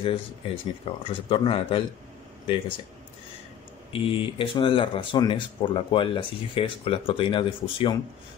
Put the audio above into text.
Ese es el significado, receptor neonatal de FC. Y es una de las razones por la cual las IgGs o las proteínas de fusión